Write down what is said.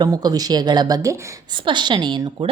ಪ್ರಮುಖ ವಿಷಯಗಳ ಬಗ್ಗೆ ಸ್ಪಷ್ಟನೆಯನ್ನು ಕೂಡ.